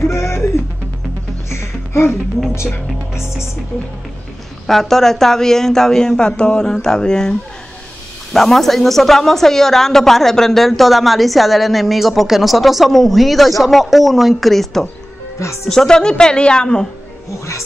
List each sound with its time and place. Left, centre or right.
0.0 s music: left
1.5 s music: left
4.6 s speech: centre